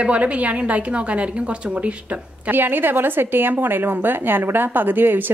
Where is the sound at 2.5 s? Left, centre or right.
Right.